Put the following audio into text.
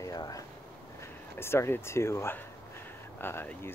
I started to use